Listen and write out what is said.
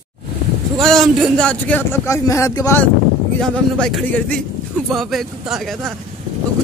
तो हम ट्रेन से आ चुके हैं, मतलब काफ़ी मेहनत के बाद, क्योंकि जहाँ पे हमने बाइक खड़ी करी थी वहाँ पे एक कुत्ता आ गया था और।